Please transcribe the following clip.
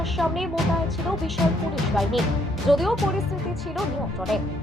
সামনে মোতায়েন ছিল বিশাল পুলিশ বাহিনী। যদিও পরিস্থিতি ছিল নিয়ন্ত্রণে।